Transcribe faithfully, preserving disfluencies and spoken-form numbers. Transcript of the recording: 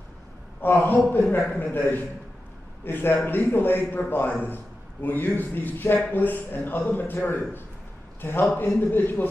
Our hope and recommendation is that legal aid providers will use these checklists and other materials to help individuals.